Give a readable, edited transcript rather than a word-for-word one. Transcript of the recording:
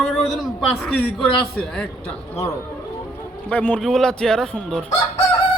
ওজন 5 কেজি করে আছে একটা বড়। ভাই, মুরগিগুলা চেহারা সুন্দর।